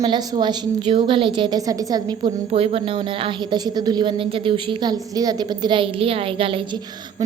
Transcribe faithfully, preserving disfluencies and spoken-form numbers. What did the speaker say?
मला सुवासिनी जेवू घालायची आहे, त्यासाठीच आज मी पुरणपोळी बनवणार आहे. तशी तर धुलिवंदनच्या दिवशी घातली जाते, पण ती राहिली आहे घालायची.